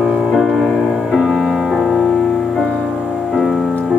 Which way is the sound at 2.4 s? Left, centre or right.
Centre.